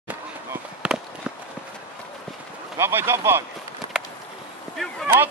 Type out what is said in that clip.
No. Dawaj, dawaj!